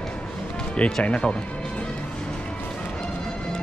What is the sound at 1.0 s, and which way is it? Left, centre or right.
Speech, left.